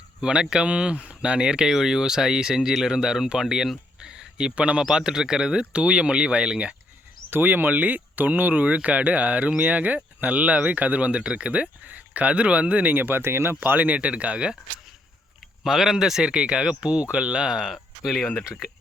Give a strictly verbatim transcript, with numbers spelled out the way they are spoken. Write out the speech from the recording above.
வணக்கம், நான் இயற்கை விவசாயி செஞ்சியிலிருந்து அருண் பாண்டியன். இப்போ நம்ம பார்த்துட்ருக்கிறது தூயமல்லி வயலுங்க. தூயமல்லி தொண்ணூறு விழுக்காடு அருமையாக நல்லாவே கதிர் வந்துட்டுருக்குது. கதிர் வந்து நீங்கள் பார்த்தீங்கன்னா பாலினேட்டடுக்காக, மகரந்த சேர்க்கைக்காக பூக்கள்லாம் வெளியே வந்துட்டுருக்கு.